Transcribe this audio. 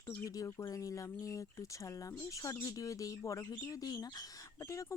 একটু ভিডিও করে নিলাম, নিয়ে একটু ছাড়লাম। এই শর্ট ভিডিও দিই, বড় ভিডিও দিই না, বাট এরকম।